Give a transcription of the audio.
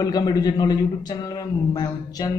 Welcome to Z knowledge YouTube channel में मैं हूं चंद।